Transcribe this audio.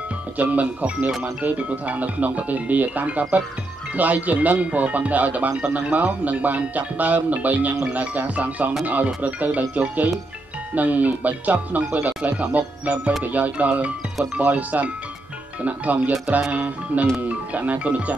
អញ្ចឹងមិនខុសគ្នាប្រហែលទេ ពីព្រោះថានៅក្នុងប្រទេសឥណ្ឌាតាមការពិតថ្លៃជាងនឹង ព្រោះប៉ុន្តែឲ្យតែបានប៉ុណ្ណឹងមក នឹងបានចាប់ដើមដើម្បីញ៉ាំងដំណើរការសាងសង់ហ្នឹងឲ្យប្រព្រឹត្តទៅដោយជោគជ័យ និងបញ្ចប់ក្នុងពេលដ៏ខ្លីខាងមុខ ដើម្បីប្រយោជន៍ដល់ពុទ្ធបរិស័ទ គណៈធម្មយាត្រា និងគណៈគុណម្ចាស់។